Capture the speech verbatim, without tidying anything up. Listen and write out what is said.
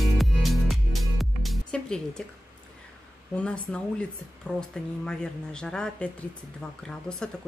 Всем приветик! У нас на улице просто неимоверная жара, опять тридцать два градуса, такой.